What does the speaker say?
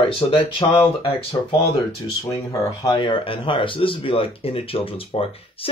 All right, so that child asks her father to swing her higher and higher. So this would be like in a children's park.